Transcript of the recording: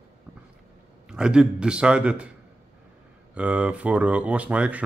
I did decided for Osmo Action.